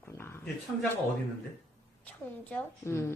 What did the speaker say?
이제 창자가 어디 있는데? 창자?